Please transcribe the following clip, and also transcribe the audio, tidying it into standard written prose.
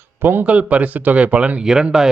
பொங்கல் பரிசு தொகை பலன் 2000.